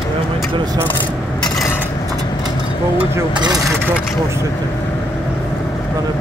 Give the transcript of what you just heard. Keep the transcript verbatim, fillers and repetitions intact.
Veoma interesantno. Ko uđe u prošlu top oštećen. Da ne